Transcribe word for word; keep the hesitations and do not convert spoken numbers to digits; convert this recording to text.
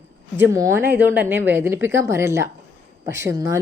ഇജ്ജ് മോനായതുകൊണ്ട് എന്നെ വേദനിപ്പിക്കാൻ പറയല്ല, പക്ഷെ എന്നാലും.